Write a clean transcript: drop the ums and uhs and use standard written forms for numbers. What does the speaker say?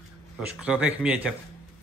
Потому что кто-то их метит.